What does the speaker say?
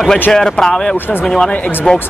Večer právě už ten zmiňovaný Xbox.